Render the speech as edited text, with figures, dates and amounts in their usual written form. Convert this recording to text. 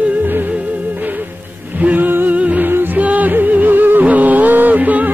Gözləri yolda.